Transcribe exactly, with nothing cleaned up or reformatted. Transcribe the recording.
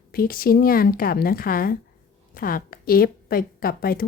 พลิกชิ้นงานกลับนะคะ ถัก F ไปกลับไปทุก